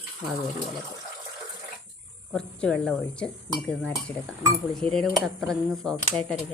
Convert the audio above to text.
മുളക് കരിയിലപ്പം. കുറച്ച് വെള്ളം ഒഴിച്ച് നമുക്കിതൊന്ന് അരച്ചെടുക്കാം. അങ്ങ് പുളിശ്ശേരിയുടെ കൂട്ട് അത്ര അങ്ങ് സോഫ്റ്റായിട്ട്.